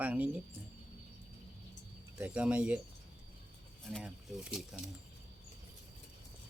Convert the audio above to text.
บ้างนิดๆนะ แต่ก็ไม่เยอะ อันนี้ครับดูปีกเขานะครับ